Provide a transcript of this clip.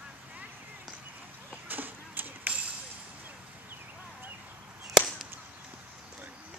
Bye.